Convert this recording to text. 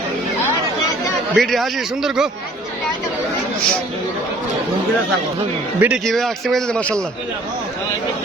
BD হাসি সুন্দর গো। BD কিভাবে আকসি হয়েছে মাশাল্লাহ।